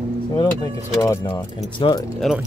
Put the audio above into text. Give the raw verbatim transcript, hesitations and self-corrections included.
So I don't think it's rod knock, and it's not, I don't